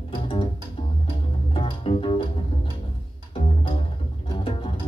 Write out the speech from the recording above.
(no speech)